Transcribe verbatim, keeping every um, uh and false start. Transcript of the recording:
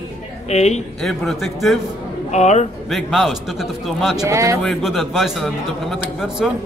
A A protective. R. Big mouth, talkative too much, but anyway, good advisor and diplomatic person.